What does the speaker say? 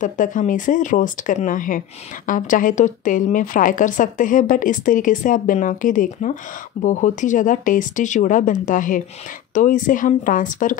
तब तक हमें इसे रोस्ट करना है। आप चाहे तो तेल में फ्राई कर सकते हैं, बट इस तरीके से आप बना के देखना, बहुत ही ज़्यादा टेस्टी चिवड़ा बनता है। तो इसे हम ट्रांसफ़र।